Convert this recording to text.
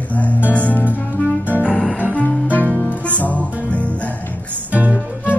Relax. So relax.